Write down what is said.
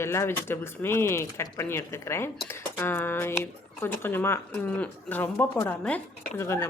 எல்லா வெஜிடபிள்ஸுமே கட் பண்ணி எடுத்துக்கிறேன். கொஞ்சம் கொஞ்சமாக, ரொம்ப போடாமல் கொஞ்சம் கொஞ்சம்.